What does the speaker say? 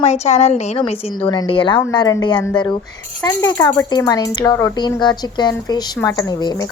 My channel. నేను మీ సింధునండి. ఎలా ఉన్నారండి అందరూ? సండే కాబట్టి మన ఇంట్లో రొటీన్గా chicken, fish, mutton ఇవేమి.